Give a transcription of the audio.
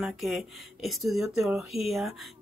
Que estudió teología.